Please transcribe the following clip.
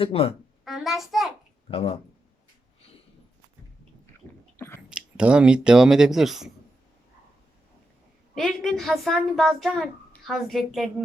Mı? Anlaştık. Tamam. Tamam Yiğit, devam edebilirsin. Bir gün Hasan-ı Basri Hazretlerinin.